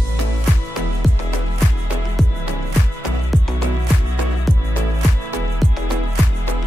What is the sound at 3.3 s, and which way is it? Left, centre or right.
Music, centre.